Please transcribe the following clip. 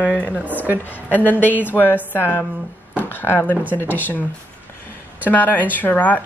And it's good. And then these were some limited edition tomato and sriracha.